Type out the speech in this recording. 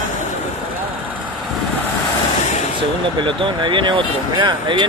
El segundo pelotón, ahí viene otro, mirá, ahí viene.